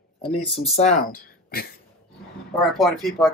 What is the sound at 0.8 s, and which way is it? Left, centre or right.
Speech, left.